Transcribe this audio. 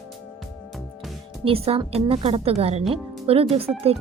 നിസാം എന്ന കടത്തുകാരന് ഒരു ദിവസത്തേക്ക്.